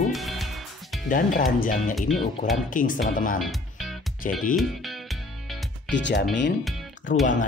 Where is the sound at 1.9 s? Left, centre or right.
Centre.